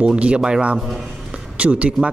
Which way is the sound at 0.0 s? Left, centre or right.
Right.